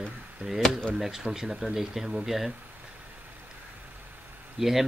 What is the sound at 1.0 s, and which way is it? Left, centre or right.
Speech, centre.